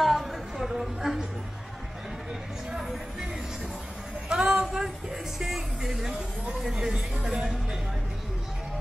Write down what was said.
Aldı korona. Aa bak şeye gidelim.